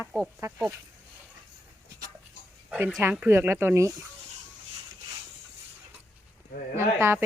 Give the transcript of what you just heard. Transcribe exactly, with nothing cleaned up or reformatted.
กบพระกบ เป็นช้างเผือกแล้วตัวนี้ งามตา